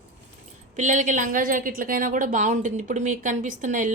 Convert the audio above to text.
పిల్లలకి లంగా జాకెట్లకైనా కూడా బాగుంటుంది. ఇప్పుడు మీకు కనిపిస్తున్న.